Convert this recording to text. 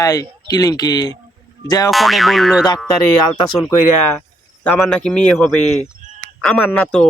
ক্লিনিকে, যা ওখানে বললো ডাক্তারে আলট্রাসাউন্ড কইরা তা আমার নাকি মেয়ে হবে। আমার না তো।